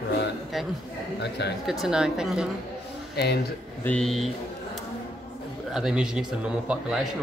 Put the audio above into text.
Right. Okay. Okay. Good to know, thank you. And are they measured against the normal population?